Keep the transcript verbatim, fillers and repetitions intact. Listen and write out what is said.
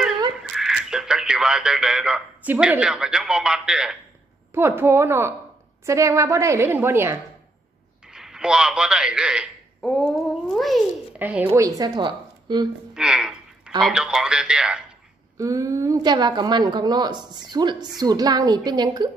จักสิว่าจังไดเนาะ สิบ่ได้ เฮ็ดแล้วก็ยังบ่มักเด้ โพดโพเนาะแสดงว่าบ่ได้เลยเป็นบ่เนี่ย บ่บ่ได้เลย โอ้ยอ่ะให้โอ้ยอีกซะเถอะอืม อืมของเจ้าของแท้ อืมแต่ว่าก็มันของเนาะสูตรสูตรล่างนี่เป็นหยังคือ